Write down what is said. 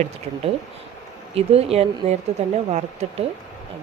എടുത്തിട്ടുണ്ട്. ഇത് ഞാൻ നേരത്തെ തന്നെ വറുത്തിട്ട്.